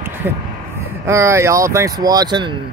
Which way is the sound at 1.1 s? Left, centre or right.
Centre.